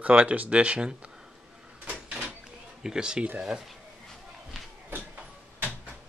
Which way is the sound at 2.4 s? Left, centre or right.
Centre.